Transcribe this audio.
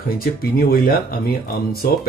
खंयचे पिनी वयल्यान आमी आमचो.